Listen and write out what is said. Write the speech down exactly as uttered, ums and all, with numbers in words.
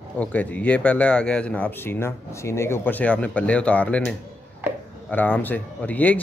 Okay जी, ये पहले आ गया जनाब सीना। सीने के ऊपर से आपने पल्ले उतार लेने आराम से। और ये।